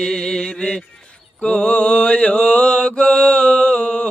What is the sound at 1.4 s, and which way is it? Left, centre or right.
Mantra, left.